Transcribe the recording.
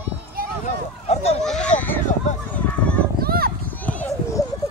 Артур, побежал, побежал, дай.